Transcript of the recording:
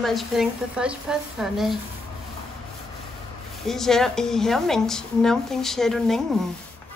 Uma diferença só de passar, né? E realmente não tem cheiro nenhum.